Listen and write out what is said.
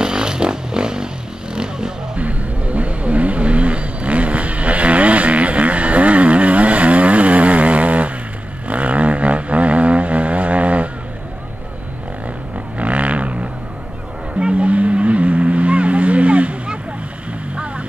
Täällä on hyvä näköala.